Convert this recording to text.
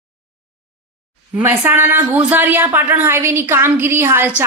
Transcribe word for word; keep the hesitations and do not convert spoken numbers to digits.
મહેસાણાના ગોઝારિયા પાટણ હાઈવેની કામગીરી હાલ.